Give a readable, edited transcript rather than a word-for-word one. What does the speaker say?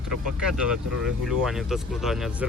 Електропакет, електрорегулювання та складання.